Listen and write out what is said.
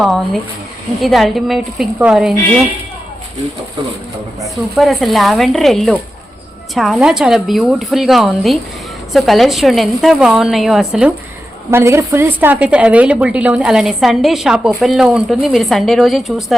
బాగుంది. ఇంక ఇది ultimate pink orange. ఇది కొత్తగా ఉంది colour. Super అసలు. లావెండర్ ఎల్లో చాలా చాలా బ్యూటిఫుల్గా ఉంది. సో కలర్స్ చూడండి ఎంత బాగున్నాయో అసలు. మన దగ్గర ఫుల్ స్టాక్ అయితే అవైలబిలిటీలో ఉంది. అలానే సండే షాప్ ఓపెన్లో ఉంటుంది. మీరు సండే రోజే చూస్తారు.